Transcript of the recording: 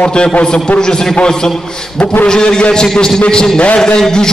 Ortaya koysun, projesini koysun. Bu projeleri gerçekleştirmek için nereden güç